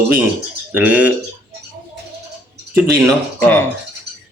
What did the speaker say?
วิ่งหรือ ชุดวินเนาะก็ ค่ะ